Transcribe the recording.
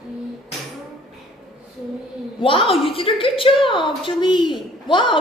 Wow, you did a good job, Julie. Wow.